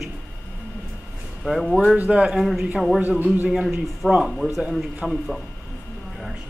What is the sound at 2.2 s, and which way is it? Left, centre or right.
A man's voice, centre.